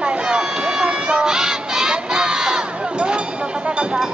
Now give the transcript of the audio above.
会の警察と左のネットワークの方々。